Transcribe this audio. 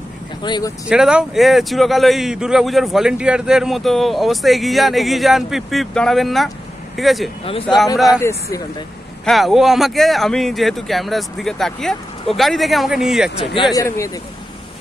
এখন এগোচ্ছি। ছেড়ে দাও, এ চিরকাল ওই দুর্গাপুজোর ভলেন্টিয়ারদের মতো অবস্থা, এগিয়ে যান এগিয়ে যান, পিপ পিপ, দাঁড়াবেন না, ঠিক আছে? তা আমরা এসেছি এখানটায়। হ্যাঁ, ও আমাকে, আমি যেহেতু ক্যামেরার দিকে তাকিয়ে, ও গাড়ি দেখে আমাকে নিয়ে যাচ্ছে, ঠিক আছে? মেয়ে দেখে।